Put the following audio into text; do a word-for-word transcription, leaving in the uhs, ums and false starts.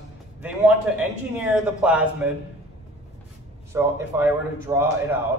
They want to engineer the plasmid. So if I were to draw it out,